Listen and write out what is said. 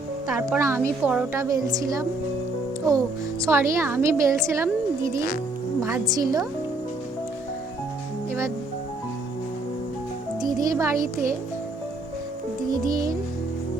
তারপর আমি পরোটা বেলছিলাম, ও সরি, আমি বেলছিলাম, দিদি ভাজছিল। এবার দিদির বাড়িতে দিদির।